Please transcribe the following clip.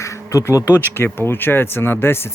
Тут лоточки, виходить, на 10.